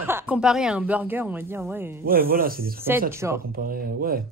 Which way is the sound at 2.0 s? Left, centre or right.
Right.